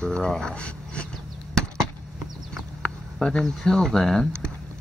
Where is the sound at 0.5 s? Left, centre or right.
Left.